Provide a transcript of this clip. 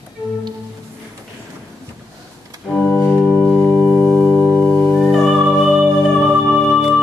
(no speech)